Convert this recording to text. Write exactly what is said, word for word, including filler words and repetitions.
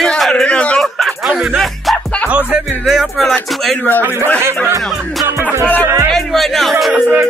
I mean, I was heavy today. I'm probably like two eighty right. I mean, one eighty right now. I'm probably like one eighty right now.